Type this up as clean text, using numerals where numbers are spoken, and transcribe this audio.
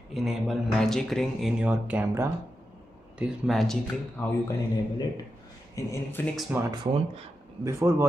Enable magic ring in your camera. This magic ring, how you can enable it in Infinix smartphone. Before